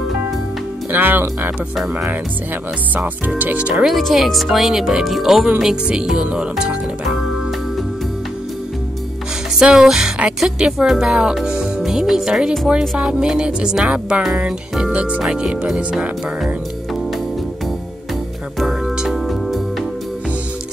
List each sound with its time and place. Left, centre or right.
0.9 s speech: right
2.9 s speech: centre
3.8 s speech: centre
9.6 s speech: centre
18.6 s music: centre